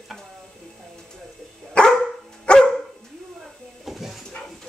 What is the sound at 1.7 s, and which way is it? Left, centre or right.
Dog, centre.